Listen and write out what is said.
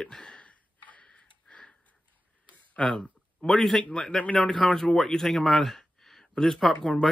What do you think? Let me know in the comments what you think about this popcorn bucket.